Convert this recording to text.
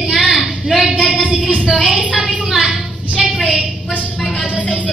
Nga, Lord God na si Kristo. Eh, sabi ko nga, syempre, question mark agad sa isip.